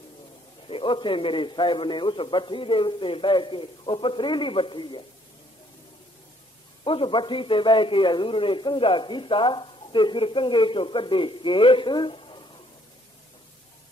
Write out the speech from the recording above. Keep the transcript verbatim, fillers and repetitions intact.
ते उत्थे मेरे साहिब ने उस भट्ठी दे उत्ते बह के, वो पथरीली भट्ठी है, उस भट्ठी ते बह के हजूर ने कंघा कीता ते फिर कंघे चों कड्ढे केस।